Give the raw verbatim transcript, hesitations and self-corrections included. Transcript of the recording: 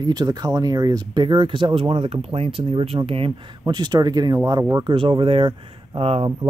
Each of the colony areas bigger, because that was one of the complaints in the original game. Once you started getting a lot of workers over there, um, a